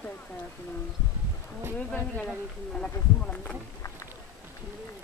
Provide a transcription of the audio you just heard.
A la que hicimos la misma.